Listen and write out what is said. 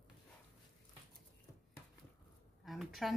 I'm trying.